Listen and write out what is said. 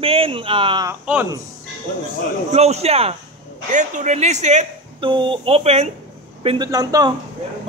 Sabihin, on. Close siya. Then to release it, to open, pindot lang to.